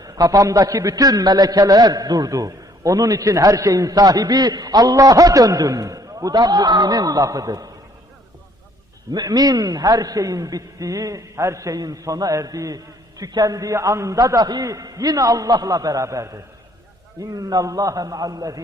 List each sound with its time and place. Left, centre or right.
0.0 s a man's voice: right
9.1 s a man's voice: right